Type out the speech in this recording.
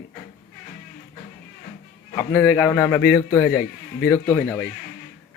আপনাদের কারণে আমরা বিরক্ত হয়ে যাই, বিরক্ত হই না ভাই।